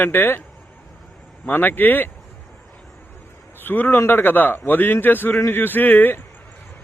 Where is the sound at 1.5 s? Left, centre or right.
Left.